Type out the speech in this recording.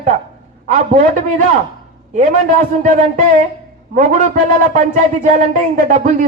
ఆ బోర్డు మీద ఏమని రాస్తుంటదంటే, మొగుడు పిల్లల పంచాయతీ చేయాలంటే ఇంత డబ్బులు.